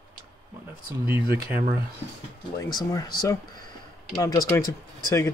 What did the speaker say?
Might have to leave the camera laying somewhere. So now I'm just going to take it.